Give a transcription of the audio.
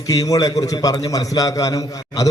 സ്കീമുകളെ കുറിച്ച് പറഞ്ഞ് മനസ്സിലാക്കാനും അത്.